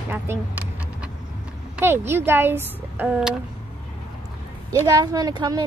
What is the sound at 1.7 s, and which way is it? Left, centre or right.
Speech, centre.